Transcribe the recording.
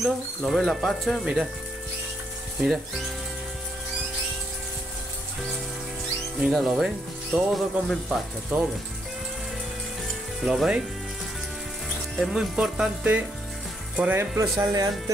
¿Lo ves la pasta? Mira, mira. Mira, ¿lo ves? Todo comen pasta, todo. ¿Lo veis? Es muy importante, por ejemplo, echarle antes.